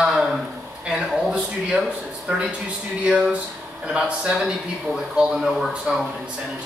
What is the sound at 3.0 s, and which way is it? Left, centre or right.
A man's voice, centre.